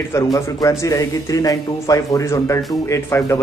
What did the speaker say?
करूंगा। फ्रीक्वेंसी रहेगी 3925 हॉरिजॉन्टल 285।